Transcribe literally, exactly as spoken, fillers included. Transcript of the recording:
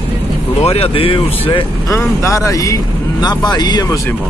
Glória a Deus, é Andaraí, na Bahia, meus irmãos.